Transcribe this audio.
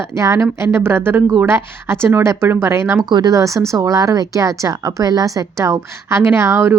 ഞാനും എന്റെ ബ്രദറും കൂടെ അച്ഛനോട് എപ്പോഴും പറയും, നമുക്കൊരു ദിവസം സോളാർ വെക്കാം അച്ഛാ, അപ്പോൾ എല്ലാം സെറ്റാവും. അങ്ങനെ ആ ഒരു